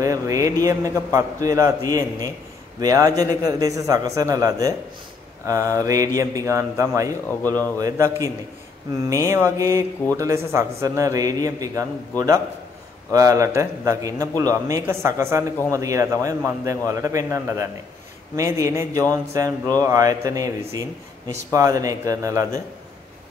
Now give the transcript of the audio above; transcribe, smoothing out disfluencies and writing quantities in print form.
රේඩියම් එක පත්තු වෙලා තියෙන්නේ ව්‍යාජ ලෙස සකසන ලද රේඩියම් පිඟාන තමයි ඔයගොල්ලෝ ඔය දකින්නේ. මේ වගේ කූට ලෙස සකසන රේඩියම් පිඟන් ගොඩක් ඔයාලට දකින්න පුළුවන්. මේක සකසන්නේ කොහොමද කියලා තමයි මම දැන් ඔයාලට පෙන්වන්න හදන්නේ. මේ තියෙන්නේ Jones and bro ආයතනය විසින් නිෂ්පාදනය කරන ලද.